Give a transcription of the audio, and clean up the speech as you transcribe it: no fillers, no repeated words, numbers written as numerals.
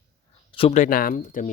ชุบด้วยน้ำจะมี